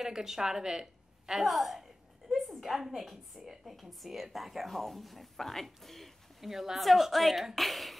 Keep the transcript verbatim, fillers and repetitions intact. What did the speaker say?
Get a good shot of it. As Well, this is, I mean, they can see it. They can see it back at home. They're fine. In your lounge So, like, chair.